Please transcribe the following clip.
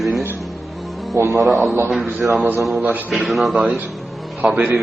Sevinir. Onlara Allah'ın bizi Ramazan'a ulaştırdığına dair haberi.